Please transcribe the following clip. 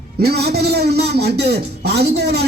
మేము ఆపదలో ఉన్నాం అంటే ఆదుకోవడానికి.